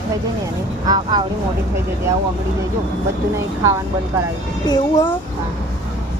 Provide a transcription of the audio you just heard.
થઈ જાય ને એની આવડી મોટી થઈ જતી, આવું અગડી જઈ, જો બધું નહીં ખાવાનું બંધ કરાવ્યું. એવું હા. હા.